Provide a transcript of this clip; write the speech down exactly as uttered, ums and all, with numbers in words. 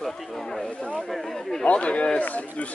Ja, det er du.